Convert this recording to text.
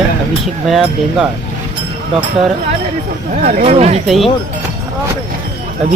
अभिषेक भैया बेंगाळ, डॉक्टर रोहिणीताई.